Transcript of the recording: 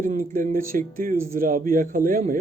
Derinliklerinde çektiği ızdırabı yakalayamayıp.